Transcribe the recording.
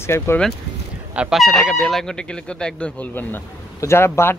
Subscribe করবেন আর পাশে থাকা বেল আইকনটি ক্লিক করতে একদমই ভুলবেন না। তো যারা।